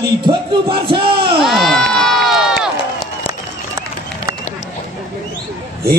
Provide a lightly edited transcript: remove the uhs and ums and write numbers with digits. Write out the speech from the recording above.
ठोक्नुपर्छ।